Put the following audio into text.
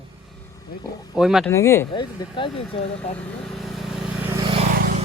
ওই মাঠে নাকি? এই তো দেখাই।